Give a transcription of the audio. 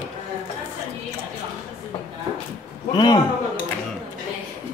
천천히 아직 안 먹었으니까.